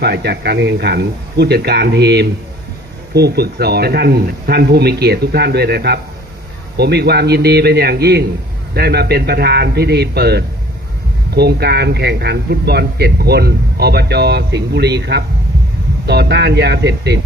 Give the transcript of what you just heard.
ฝ่ายจัดการแข่งขัน ผู้จัดการทีม ผู้ฝึกสอนและท่านผู้มีเกียรติทุกท่านด้วยนะครับ ผมมีความยินดีเป็นอย่างยิ่ง ได้มาเป็นประธานพิธีเปิด โครงการแข่งขันฟุตบอล 7 คนอบจสิงห์บุรีครับ ต่อต้านยาเสพติด